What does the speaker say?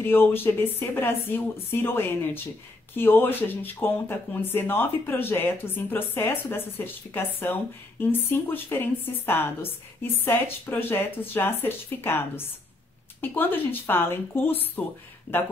Criou o GBC Brasil Zero Energy, que hoje a gente conta com 19 projetos em processo dessa certificação em 5 diferentes estados e 7 projetos já certificados. E quando a gente fala em custo da